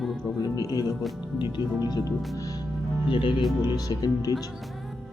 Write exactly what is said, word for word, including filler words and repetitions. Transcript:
কোনো প্রবলেম নেই। এই দেখো দ্বিতীয় হুগলি সেতু, যেটাকে বলি সেকেন্ড ব্রিজ।